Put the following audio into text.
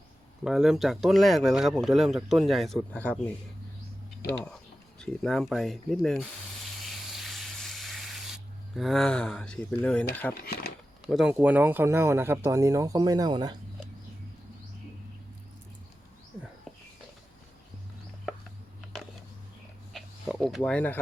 มาเริ่มจากต้นแรกเลยนะครับ ผมจะเริ่มจากต้นใหญ่สุดนะครับนี่ ก็ฉีดน้ำไปนิดนึง ฉีดไปเลยนะครับ ไม่ต้องกลัวน้องเขาเน่านะครับ ตอนนี้น้องเขาไม่เน่านะ ก็อบไว้นะครับ